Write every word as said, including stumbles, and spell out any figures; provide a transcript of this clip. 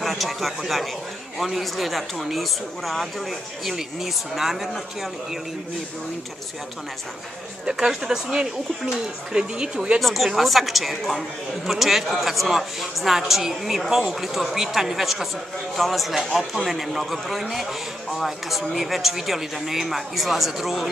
Braća i tako dalje. Oni izgleda to nisu uradili ili nisu namjerno htjeli ili nije bilo u interesu, ja to ne znam. Da kažete da su njeni ukupni krediti u jednom trenutku... Skupa Sa kćerkom. U početku kad smo, znači, mi povukli to pitanje, već kad su dolazile opomene mnogobrojne, ovaj, kad smo mi već vidjeli da nema izlaza drugog.